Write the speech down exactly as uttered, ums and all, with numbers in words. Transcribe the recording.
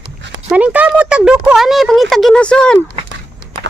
Maning kamo tagduko ani pangitag ginuson.